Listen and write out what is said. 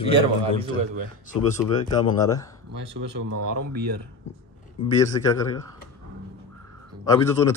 Beer मंगा ली सुबह सुबह। सुबह सुबह क्या मंगा रहा है? मैं सुबह सुबह मंगा रहा हूँ बियर। बियर से क्या करेगा? अभी तो तूने।